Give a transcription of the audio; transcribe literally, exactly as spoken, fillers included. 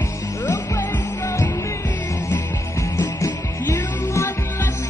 Away from me. You might.